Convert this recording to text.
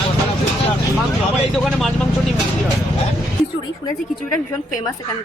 আমার এই দোকানে মাছ মাংস ডিম বিক্রি হয়। খিচুড়ি শুনেছি, খিচুড়িটা ভীষণ ফেমাস এখানকার।